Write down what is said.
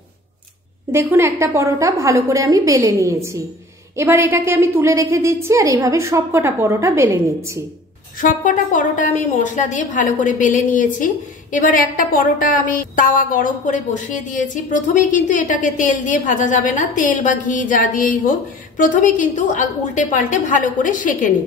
দেখুন, একটা পরোটা ভালো করে আমি বেলে নিয়েছি। এবার এটাকে আমি তুলে রেখে দিচ্ছি আর এইভাবে সবকটা পরোটা বেলে নিচ্ছি। সবকটা পরোটা আমি মশলা দিয়ে ভালো করে বেলে নিয়েছি। এবার একটা পরোটা আমি তাওয়া গরম করে বসিয়ে দিয়েছি। প্রথমেই কিন্তু এটাকে তেল দিয়ে ভাজা যাবে না, তেল বা ঘি যা দিয়েই হোক প্রথমে কিন্তু উল্টে পাল্টে ভালো করে সেকে নিই।